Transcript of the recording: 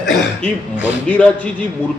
की मंदिराची जी मूर्ती.